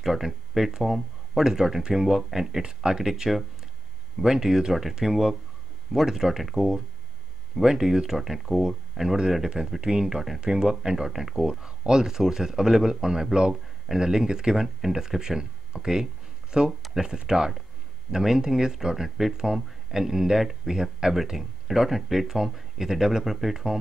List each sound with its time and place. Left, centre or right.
0.0 s a man's voice: centre